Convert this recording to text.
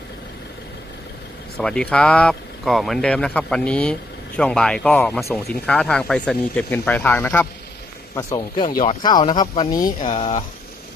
สวัสดีครับ ก็เหมือนเดิมนะครับ วันนี้ช่วงบ่ายก็มาส่งสินค้าทางไปรษณีย์เก็บเงินปลายทางนะครับ มาส่งเครื่องหยอดข้าวนะครับ วันนี้